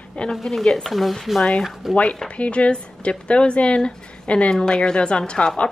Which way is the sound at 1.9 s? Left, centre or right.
Left.